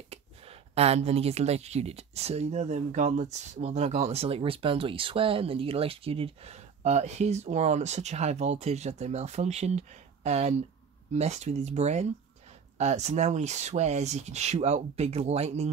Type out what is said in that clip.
And then he gets electrocuted. So you know them gauntlets, well, they're not gauntlets, they're like wristbands where you swear and then you get electrocuted. His were on such a high voltage that they malfunctioned and messed with his brain. So now when he swears, he can shoot out big lightning.